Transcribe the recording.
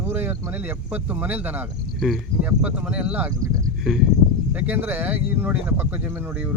150 ಮನೇಲಿ 70 ಮನೇಲಿ ದನ ಅವೆ. ಇನ್ನು 70 ಮನೆ ಎಲ್ಲ ಆಗೋಗಿದೆ. ಯಾಕೆಂದ್ರೆ ಈಗ ನೋಡಿ, ನಮ್ಮ ಪಕ್ಕ ಜಮೀನು ನೋಡಿ ಇವರು.